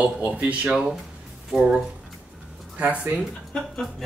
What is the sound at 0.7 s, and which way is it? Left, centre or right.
Speech, centre.